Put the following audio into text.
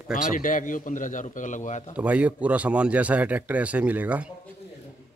हाँ जी, डैक यो 15,000 रुपये का लगवाया था। तो भाई ये पूरा सामान जैसा है ट्रैक्टर ऐसे ही मिलेगा।